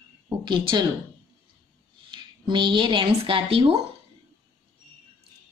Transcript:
Okay, चलो मैं ये रैम्स गाती हूँ।